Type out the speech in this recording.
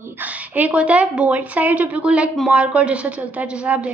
एक होता है बोल्ड साइड जो बिल्कुल लाइक मार्कर जैसा चलता है, जैसा आप देख।